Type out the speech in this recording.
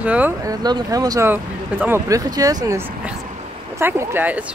Zo, en het loopt nog helemaal zo met allemaal bruggetjes. En het is echt, het is eigenlijk niet klein. Het is